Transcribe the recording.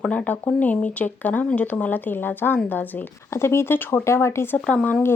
तुकडा टाकून नेहमी चेक करा, म्हणजे तुम्हाला तेलाचा अंदाज येईल. आता मी इथे छोट्या वाटीचं प्रमाण घेतलं.